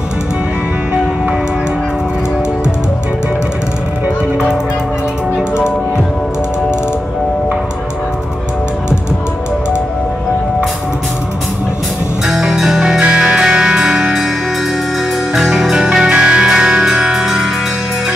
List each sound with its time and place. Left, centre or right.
12.3 s music: centre
15.4 s music: centre